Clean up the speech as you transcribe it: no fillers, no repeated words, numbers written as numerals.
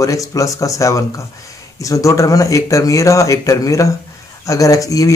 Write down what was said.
4x plus का 7 का, इसमें दो टर्म है ना, एक टर्म ये रहा, एक टर्म ये रहा। अगर x ये भी।